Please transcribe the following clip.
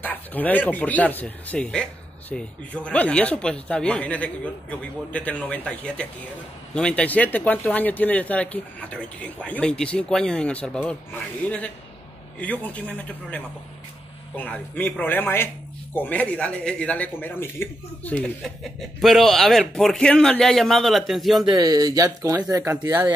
Como debe comportarse, sí. ¿Ve? Sí. Y yo, bueno, y eso pues está bien. Imagínese que yo vivo desde el 97 aquí, ¿verdad? 97, ¿cuántos años tiene de estar aquí? Más de 25 años. 25 años en El Salvador. Imagínese. ¿Y yo con quién me meto en problema, pues? Con nadie. Mi problema es comer y darle comer a mis hijos. Sí. Pero, a ver, ¿por qué no le ha llamado la atención de ya con esta cantidad de